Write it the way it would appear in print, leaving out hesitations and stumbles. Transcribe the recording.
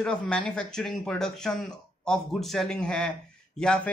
सिर्फ manufacturing production of good selling है, या फिर।